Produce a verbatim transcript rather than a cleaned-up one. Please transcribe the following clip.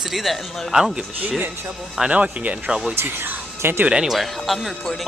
To do that in Lowe's. I don't give a shit. You can get in trouble. I know I can get in trouble. You can't do it anywhere. I'm reporting.